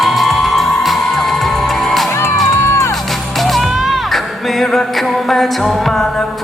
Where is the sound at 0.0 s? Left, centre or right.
Centre.